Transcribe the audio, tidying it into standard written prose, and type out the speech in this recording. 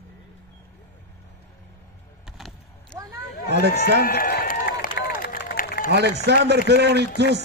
Alexander Feroni, 2.